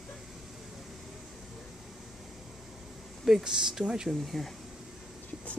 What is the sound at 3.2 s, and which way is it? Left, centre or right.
Speech, centre.